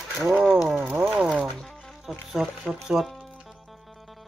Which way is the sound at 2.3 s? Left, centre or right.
Centre.